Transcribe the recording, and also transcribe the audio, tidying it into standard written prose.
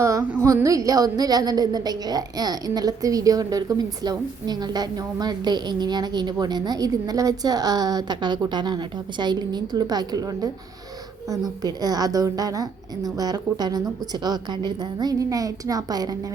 ഒന്നുമില്ല ഒന്നുമില്ല എന്നുണ്ടെന്നുണ്ടെങ്കിൽ ഇന്നലത്തെ വീഡിയോ കണ്ടവർക്ക് മനസ്സിലാവും ഞങ്ങളുടെ നോർമൽ ഡേ എങ്ങനെയാണ് കഴിഞ്ഞ് പോണതെന്ന്. ഇത് ഇന്നലെ വെച്ച തക്കാളി കൂട്ടാനാണ് കേട്ടോ. പക്ഷേ അതിൽ ഇനിയും തുള്ളി ബാക്കിയുള്ളതുകൊണ്ട് അതുകൊണ്ടാണ് ഇന്ന് വേറെ കൂട്ടാനൊന്നും ഉച്ചക്ക് വെക്കാണ്ടിരുന്നത്. ഇനി നൈറ്റിന് ആ പയർ തന്നെ.